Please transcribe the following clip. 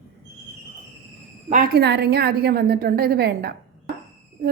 ബാക്കി നാരങ്ങ അധികം വന്നിട്ടുണ്ട്, ഇത് വേണ്ട. ഇത്.